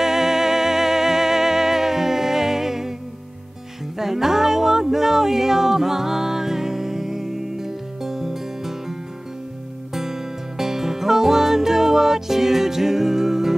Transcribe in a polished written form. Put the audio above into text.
Then I won't know you're mine. I wonder what you do.